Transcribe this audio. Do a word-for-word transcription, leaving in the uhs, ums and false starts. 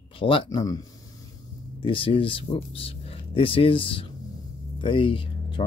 Platinum. This is, whoops, this is the, try